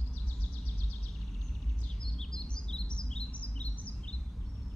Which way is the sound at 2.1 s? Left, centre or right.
Centre.